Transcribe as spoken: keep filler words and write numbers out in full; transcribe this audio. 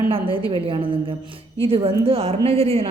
பன்னெண்டாம் தேதி வெளியானதுங்க. இது வந்து அருணகிரி.